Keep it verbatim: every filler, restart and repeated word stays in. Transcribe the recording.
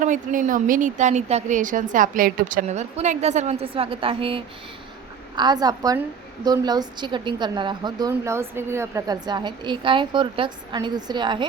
मैत्रिणींनो, मी नीता, नीता क्रिएशन्स या आपल्या यूट्यूब चॅनलवर पुन्हा एकदा सर्वांचे स्वागत आहे. आज आपण दोन ब्लाऊजची कटिंग करणार आहोत. दोन ब्लाऊज वेगवेगळ्या प्रकारचे आहेत. एक आहे फोर टक्स आणि दुसरे आहे.